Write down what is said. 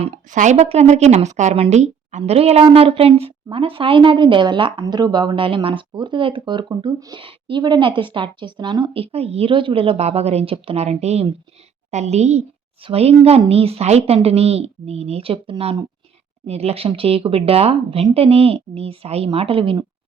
సాయి భక్తులందరికీ నమస్కారం అండి. అందరూ ఎలా ఉన్నారు ఫ్రెండ్స్? మన సాయినాథుని దయవల్ల అందరూ బాగుండాలని మనస్ఫూర్తిగా అయితే కోరుకుంటూ ఈ వీడియోని అయితే స్టార్ట్ చేస్తున్నాను. ఇక ఈ రోజు వీడియోలో బాబాగారు ఏం చెప్తున్నారంటే, తల్లి, స్వయంగా నీ సాయి తండ్రిని నేనే చెప్తున్నాను, నిర్లక్ష్యం చేయకు బిడ్డ, వెంటనే నీ సాయి మాటలు విను.